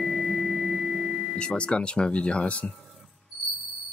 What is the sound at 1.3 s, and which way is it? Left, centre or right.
Speech, centre.